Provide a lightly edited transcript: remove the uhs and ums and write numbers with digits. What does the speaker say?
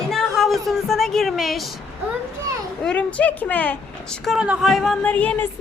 Yine havuzunuza ne girmiş? Örümcek. Örümcek mi? Çıkar onu, hayvanları yemesin.